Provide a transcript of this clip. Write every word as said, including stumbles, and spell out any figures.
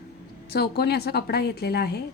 चौकोनी असा कपडा घेतलेला आहे.